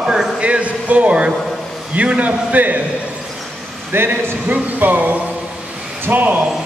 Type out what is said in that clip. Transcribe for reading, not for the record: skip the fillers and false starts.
Robert is fourth, Yuna fifth, then it's Hoopo, Tom,